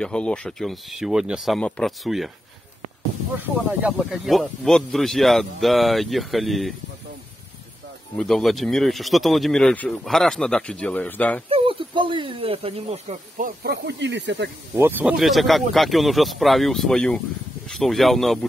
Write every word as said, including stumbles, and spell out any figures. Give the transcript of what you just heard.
Его лошадь, он сегодня самопрацуе. Ну что она яблоко ела? Вот, вот, друзья, доехали мы до Владимировича. Что ты, Владимирович, гараж на даче делаешь, да? Да вот и полы это немножко прохудились. Это вот смотрите, как, как он уже справил свою, что взял на обучение.